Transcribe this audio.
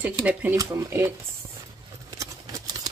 Taking a penny from it.